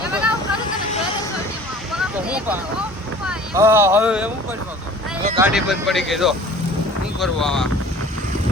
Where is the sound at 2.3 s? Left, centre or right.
Centre.